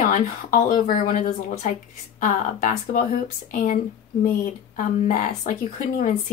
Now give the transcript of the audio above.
On all over one of those little Tikes basketball hoops and made a mess. Like you couldn't even see.